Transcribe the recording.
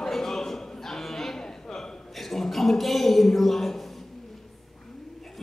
There's going to come a day in your life.